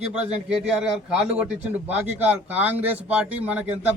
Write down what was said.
President KTR గారు card కొట్టించిండు. బాకీ Congress party మనకి ఎంత.